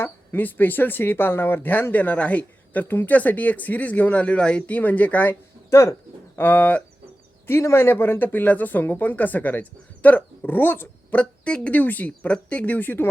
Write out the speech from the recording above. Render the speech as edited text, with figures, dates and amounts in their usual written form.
मी special शेळीपालनावर ध्यान देणार आहे. तर तुमच्यासाठी एक सिरीज घेऊन आलेलो आहे, ती म्हणजे काय, तर 3 महिन्यापर्यंत पिल्लाचं संगोपन कसं करायचं. तर रोज प्रत्येक दिवशी तुम्हाला.